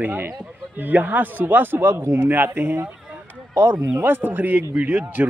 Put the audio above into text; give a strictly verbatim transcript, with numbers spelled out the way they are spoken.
हैं। यहाँ सुबह सुबह घूमने आते हैं और मस्त भरी एक वीडियो जरूर।